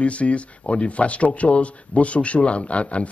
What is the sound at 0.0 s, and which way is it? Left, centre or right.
Speech, left.